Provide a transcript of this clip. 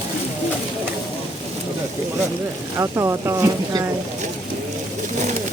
เอาต่อ ต่อ ถ่าย